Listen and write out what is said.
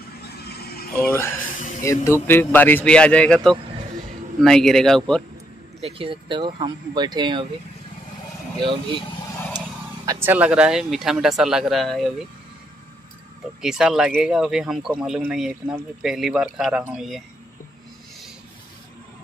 और ये धूप भी, बारिश भी आ जाएगा तो नहीं गिरेगा ऊपर। देख ही सकते हो हम बैठे हैं अभी, ये अभी अच्छा लग रहा है, मीठा मीठा सा लग रहा है अभी। तो कैसा लगेगा अभी हमको मालूम नहीं है इतना, मैं पहली बार खा रहा हूँ ये।